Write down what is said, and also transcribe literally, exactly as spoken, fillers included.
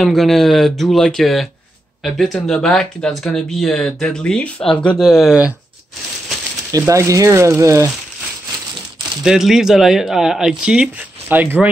I'm gonna do like a, a bit in the back that's gonna be a dead leaf. I've got a, a bag here of uh, dead leaves that I, I, I keep. I grind.